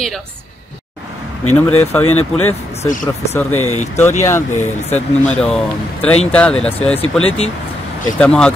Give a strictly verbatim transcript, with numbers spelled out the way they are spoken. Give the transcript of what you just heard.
Mi nombre es Fabián Epulef, soy profesor de Historia del set número treinta de la ciudad de Cipolletti. Estamos acá.